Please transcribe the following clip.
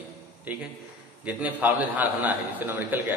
ठीक है। जितने फार्मूले ध्यान रखना है, जैसे न्यूमेरिकल क्या।